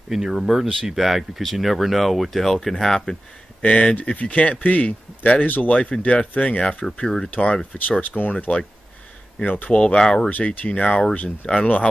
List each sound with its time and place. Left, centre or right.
0.1 s speech: centre
3.6 s speech: left
7.0 s speech: centre
7.3 s speech: left
8.2 s speech: left
9.9 s speech: centre
10.3 s speech: left
10.8 s speech: left
11.6 s speech: left